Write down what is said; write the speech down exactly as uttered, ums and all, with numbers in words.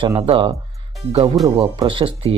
ಗೌರವ ಪ್ರಶಸ್ತಿ.